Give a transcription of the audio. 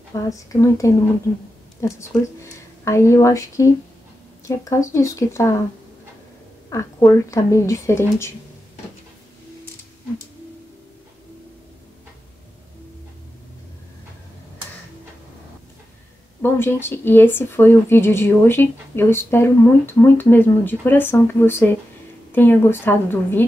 Básica, eu não entendo muito dessas coisas. Aí eu acho que é por causa disso que tá... A cor tá meio diferente. Bom, gente, e esse foi o vídeo de hoje. Eu espero muito, muito mesmo de coração que você tenha gostado do vídeo.